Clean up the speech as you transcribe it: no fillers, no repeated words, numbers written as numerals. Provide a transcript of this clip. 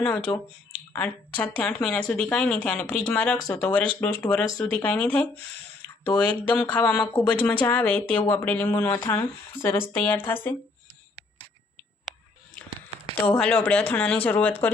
બનાવજો. 7થી 8 મહિના સુધી કાંઈ નહીં થાય અને ફ્રીજમાં રાખશો તો વર્ષ દોઢ વર્ષ સુધી કાંઈ નહીં થાય. તો એકદમ ખાવામાં ખૂબ જ મજા આવે તેવું આપણે લીંબુનું અથાણું સરસ તૈયાર થશે. તો હાલો, આપણે અથાણાની શરૂઆત કરી.